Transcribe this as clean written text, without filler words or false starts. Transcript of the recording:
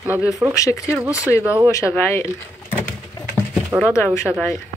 ما بيفركش كتير. بصوا يبقى هو شبعان، رضع وشبعان.